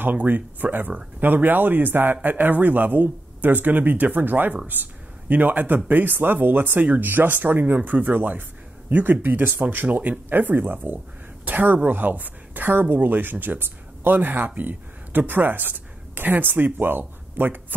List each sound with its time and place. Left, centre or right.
0.0 s speech: right